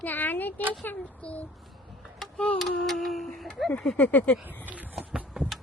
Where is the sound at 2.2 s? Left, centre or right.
Centre.